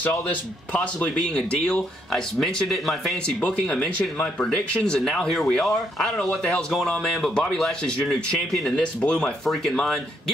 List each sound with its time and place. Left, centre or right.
0.0 s speech: centre
3.3 s speech: centre